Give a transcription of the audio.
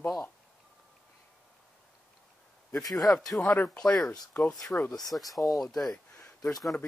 Ball. If you have 200 players go through the sixth hole a day, there's going to be